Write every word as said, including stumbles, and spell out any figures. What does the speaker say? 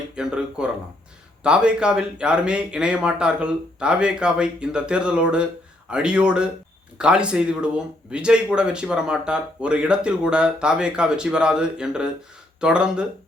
என்று கூறலாம். தவெகவில் யாருமே இணைய மாட்டார்கள். தவெகவை இந்த தேர்தலோடு அடியோடு காலி செய்து விடுவோம். விஜய் கூட வெற்றி பெற மாட்டார். ஒரு இடத்தில் கூட தவெக வெற்றி பெறாது என்று தொடர்ந்து.